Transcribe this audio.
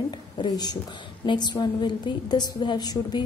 Ratio. Next one will be, this should be.